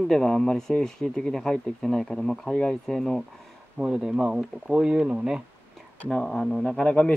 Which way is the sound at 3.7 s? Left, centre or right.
Centre.